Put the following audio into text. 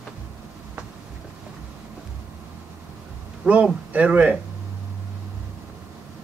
From LA.